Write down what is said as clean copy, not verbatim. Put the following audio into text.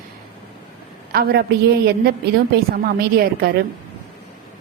அவர் அப்படியே எந்த இதுவும் பேசாமல் அமைதியாக இருக்காரு.